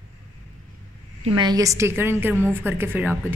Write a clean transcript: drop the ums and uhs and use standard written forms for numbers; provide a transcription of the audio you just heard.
मैं ये स्टिकर इनके रिमूव करके फिर आपको।